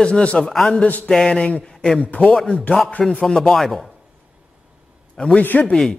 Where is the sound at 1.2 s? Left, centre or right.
Left.